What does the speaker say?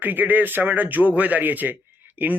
ক্রিকেটের সামনে একটা যোগ হয়ে দাঁড়িয়েছে।